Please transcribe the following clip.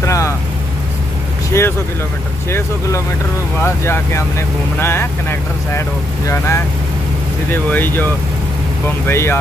इतना 600 kilometre, 600 kilometre बाद जाके हमने घूमना है, कनेक्टर साइड हो जाना है सीधे, वही जो बम्बई।